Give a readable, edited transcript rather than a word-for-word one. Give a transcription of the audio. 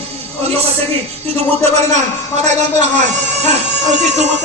অন্ধকার দেখি কিছু বুঝতে পারি না, মাথায় যন্ত্রণা হয়। হ্যাঁ, আমি কিছু বুঝতে।